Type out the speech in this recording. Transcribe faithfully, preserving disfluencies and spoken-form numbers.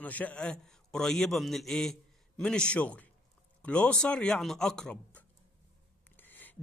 شقة قريبة من الايه؟ من الشغل. Closer يعني أقرب.